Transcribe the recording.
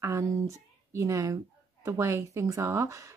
and, you know, the way things are.